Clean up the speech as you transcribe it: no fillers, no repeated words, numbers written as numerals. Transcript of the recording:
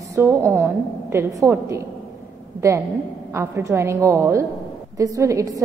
So on till 40. Then after joining all, this will itself